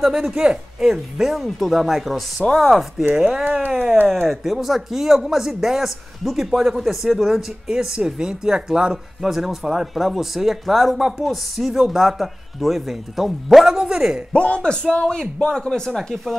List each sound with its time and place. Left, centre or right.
0.0 s a man's voice: centre
2.7 s speech: centre
3.6 s speech: right
4.3 s speech: centre
14.3 s a man's voice: left